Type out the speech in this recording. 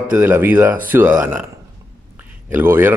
De la vida ciudadana. El gobierno.